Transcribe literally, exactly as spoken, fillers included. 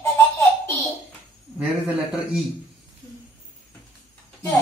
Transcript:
The letter E. Where is the letter E?